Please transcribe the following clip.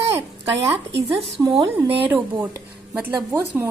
Kayak is a small narrow boat, मतलब वो small.